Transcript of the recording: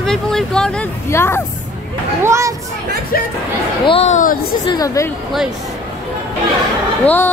Maple Leaf Gardens? Yes! What? Whoa, this is a big place. Whoa.